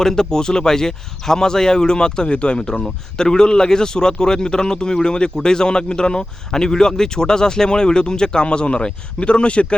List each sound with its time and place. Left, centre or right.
0.0 s speech: centre; by 9.7 s left